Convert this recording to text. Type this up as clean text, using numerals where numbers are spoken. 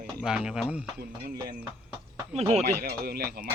บางอย่างมัน คุณมันแล่น มันโหดดิ แล้วเออมันแล่นเข้ามา